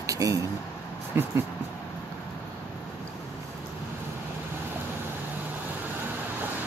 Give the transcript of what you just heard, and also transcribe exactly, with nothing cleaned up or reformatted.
Kane.